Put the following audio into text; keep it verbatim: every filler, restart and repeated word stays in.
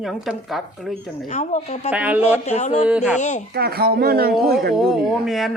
หยังจังกักเลยจังไหน เอาบ่ก็ไป ไปเอารถ ไปเอารถ ซื่อๆครับ เด้ ก็เขามานั่งคุยกันอยู่นี่ โอ้แมน